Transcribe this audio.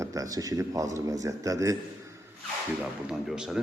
Xəttlər çəkilib, hazır vəziyyətdədir. Bir daha buradan göstərim.